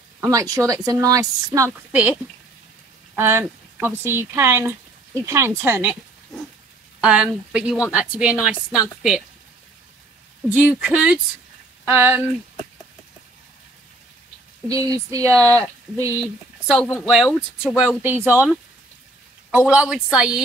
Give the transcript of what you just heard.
And make sure that it's a nice snug fit. Obviously you can turn it, but you want that to be a nice snug fit. You could use the solvent weld to weld these on. All I would say